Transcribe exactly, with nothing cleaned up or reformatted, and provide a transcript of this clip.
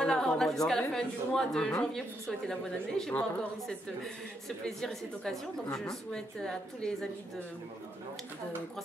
Voilà, on a jusqu'à la fin du mois de janvier pour souhaiter la bonne année. Je n'ai pas encore eu cette, ce plaisir et cette occasion. Donc je souhaite à tous les amis de, de.